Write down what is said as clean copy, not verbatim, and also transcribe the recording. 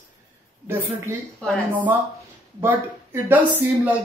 Definitely on Enoma. But it does seem like